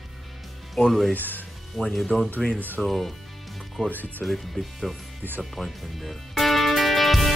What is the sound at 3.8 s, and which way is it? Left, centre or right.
Speech, left.